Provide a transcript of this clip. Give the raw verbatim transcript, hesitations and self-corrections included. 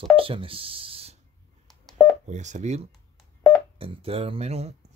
Opciones. Voy a salir, entrar al menú.